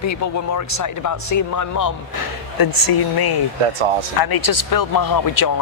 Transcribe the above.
People were more excited about seeing my mum than seeing me. That's awesome. And it just filled my heart with joy.